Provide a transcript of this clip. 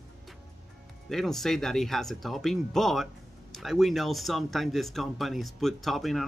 They don't say that it has a topping, but like we know, sometimes these companies put topping on.